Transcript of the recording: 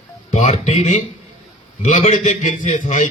పార్టీని నిలబడితే గెలిచే స్థాయి.